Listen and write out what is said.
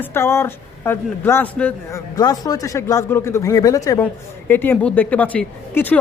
Tower glass রয়েছে, সেই গ্লাসগুলো কিন্তু ভেঙে ফেলেছে এবং এটিএম বুথ দেখতে পাচ্ছি কিছুই।